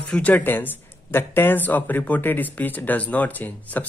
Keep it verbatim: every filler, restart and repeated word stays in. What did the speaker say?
Future tense, the tense of reported speech does not change.